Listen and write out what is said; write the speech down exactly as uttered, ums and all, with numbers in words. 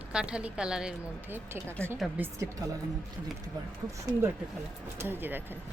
কাঠালি কালারের মধ্যে, ঠিক আছে। একটা বিস্কিট কালারের মধ্যে দেখতে পারেন, খুব সুন্দর একটা কালার। এই যে দেখেন।